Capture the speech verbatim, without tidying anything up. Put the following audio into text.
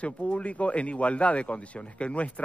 Público en igualdad de condiciones, que nuestra